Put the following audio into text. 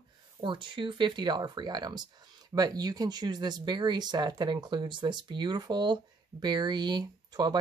or two $50 free items. But you can choose this berry set that includes this beautiful berry 12 by